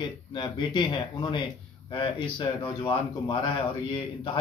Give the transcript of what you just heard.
के बेटे हैं, उन्होंने इस नौजवान को मारा है और ये इंतहाई।